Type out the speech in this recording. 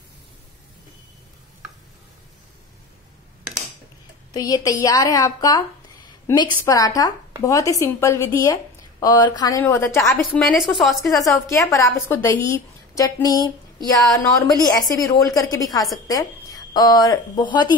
तो ये तैयार है आपका मिक्स पराठा। बहुत ही सिंपल विधि है और खाने में बहुत अच्छा। मैंने इसको सॉस के साथ सर्व किया है, पर आप इसको दही, चटनी या नॉर्मली ऐसे भी रोल करके भी खा सकते हैं और बहुत ही।